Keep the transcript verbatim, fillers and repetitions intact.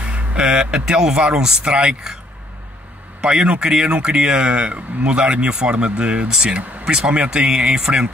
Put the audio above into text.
Uh, até levar um strike. Pá, eu não queria, não queria mudar a minha forma de, de ser, principalmente em, em frente.